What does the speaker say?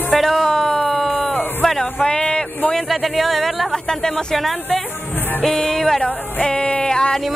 Pero bueno, fue muy entretenido de verlas, bastante emocionante y bueno, animar.